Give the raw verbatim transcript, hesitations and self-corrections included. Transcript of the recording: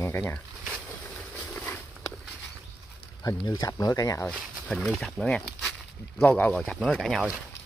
Cả nhà. Hình như sập nữa cả nhà ơi, hình như sập nữa nha. Rồi rồi rồi sập nữa cả nhà ơi.